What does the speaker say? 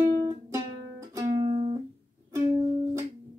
(no speech)